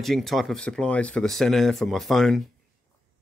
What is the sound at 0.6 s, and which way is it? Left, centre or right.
Speech, centre.